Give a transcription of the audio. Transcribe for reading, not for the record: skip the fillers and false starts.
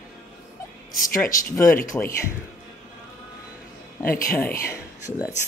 stretched vertically. Okay, so that's